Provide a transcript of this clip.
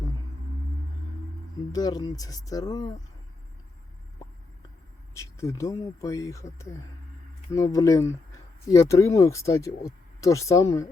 Дарниця стара. Чи додому поїхати? Ну, блін. І отримую, кстати, от то ж саме.